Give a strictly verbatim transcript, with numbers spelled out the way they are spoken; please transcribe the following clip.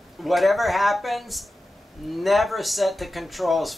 Whatever happens, never set the controls.